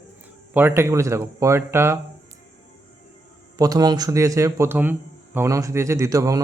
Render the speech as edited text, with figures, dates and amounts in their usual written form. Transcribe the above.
পরেরটা কী বলেছে দেখো, পরেরটা প্রথম অংশ দিয়েছে, প্রথম ভগ্নাংশ দিয়েছে, দ্বিতীয় ভগ্নাংশ।